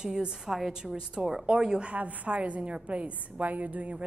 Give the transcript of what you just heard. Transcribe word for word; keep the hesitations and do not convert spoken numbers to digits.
To use fire to restore, or you have fires in your place while you're doing.